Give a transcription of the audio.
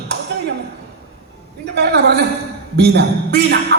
നിന്റെ പേരെന്നാ പറഞ്ഞേ? ബീന. ബീന.